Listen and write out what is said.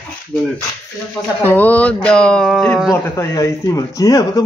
Vanessa. Se não fosse a parede. Ô, dó. E bota essa aí em cima. Tinha? Porque